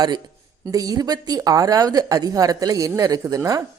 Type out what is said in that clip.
இந்த 26வது அதிகாரத்தில் என்ன இருக்குதுன்னா,